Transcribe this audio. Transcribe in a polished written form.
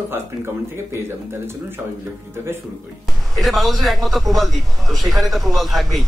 First pin comment থেকে পেয়ে যাবেন। তাহলে চলুন সবাই মিলে ভিডিওটাকে শুরু করি। এটা বাংলাদেশের একমাত্র প্রবাল দ্বীপ, তো সেখানে তো প্রবাল থাকবেই।